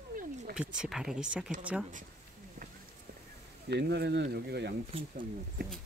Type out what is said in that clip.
빛이 바래기 시작했죠. 옛날에는 여기가 양평장이었어요.